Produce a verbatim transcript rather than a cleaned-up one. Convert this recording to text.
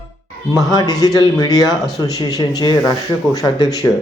महा digital media असोसिएशनचे राष्ट्रीय कोषाध्यक्ष.